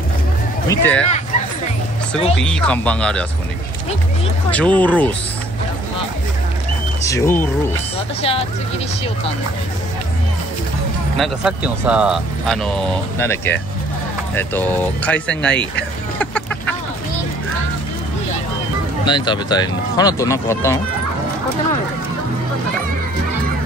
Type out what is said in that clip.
見て、すごくいい看板があるよ、あそこに。上ロース。上ロース。私は厚切り塩タンの。なんかさっきのさ、なんだっけ、海鮮がいい。何食べたいの？花と何か買ったの？買ってない。